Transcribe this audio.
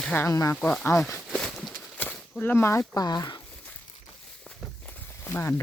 ทางมาก็เอา ผลไม้ป่า บ้าน